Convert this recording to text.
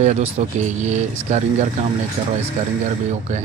है दोस्तों कि ये इसका रिंगर काम नहीं कर रहा है, इसका रिंगर भी ओके।